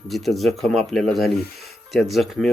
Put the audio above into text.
जिथं जखम आपल्याला झाली त्या जखमेवर.